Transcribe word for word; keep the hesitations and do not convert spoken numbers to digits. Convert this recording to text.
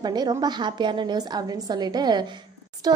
பண்ணி ரொம்ப ஹாப்பியான நியூஸ் அப்படின்னு சொல்லிட்டு.